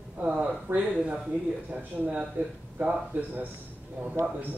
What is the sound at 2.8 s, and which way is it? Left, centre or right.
Speech, right.